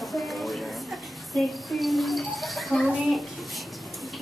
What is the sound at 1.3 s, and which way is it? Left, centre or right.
Speech, centre.